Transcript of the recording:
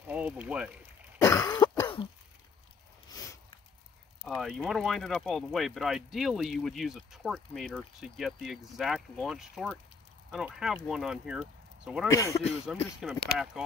All the way. You want to wind it up all the way, but ideally you would use a torquemeter to get the exact launch torque. I don't have one on here, so what I'm going to do is I'm just going to back off.